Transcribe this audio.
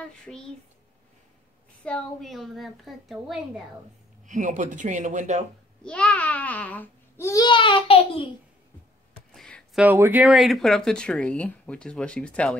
Trees. So we're gonna put the windows. You gonna put the tree in the window? Yeah! Yay! So we're getting ready to put up the tree, which is what she was telling.